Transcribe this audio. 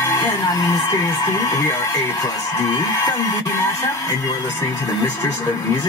And I'm the Mysterious D. We are A plus D. From D Mashup. And you're listening to the Mistress of Music.